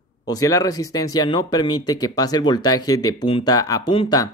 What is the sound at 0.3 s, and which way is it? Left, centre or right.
Speech, centre.